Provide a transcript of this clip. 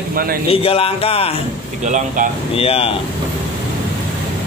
Gimana ini? Tiga langkah. Tiga langkah. Iya.